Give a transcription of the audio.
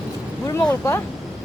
물 먹을 거야?